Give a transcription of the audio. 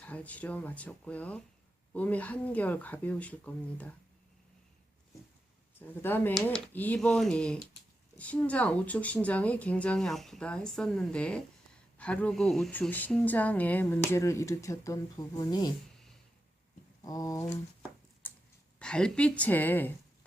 잘 치료 마쳤고요. 몸이 한결 가벼우실 겁니다. 자, 그 다음에 2번이 신장, 우측 신장이 굉장히 아프다 했었는데 바로 그 우측 신장에 문제를 일으켰던 부분이 달빛에